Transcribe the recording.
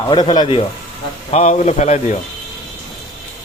ওটা ফেলাই দিও। হ্যাঁ, ওগুলো ফেলাই দিও।